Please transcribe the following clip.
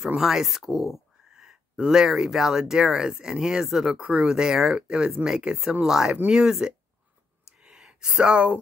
From high school, Larry Valadares and his little crew there, it was making some live music. So